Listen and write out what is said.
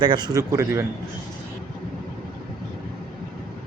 দেখার সুযোগ করে দিবেন।